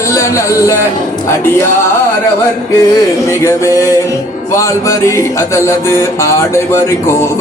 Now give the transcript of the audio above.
நல்ல நல்ல அடியாரவர்க்கு மிகவே. வாழ்வரி அதலது ஆடைவரி.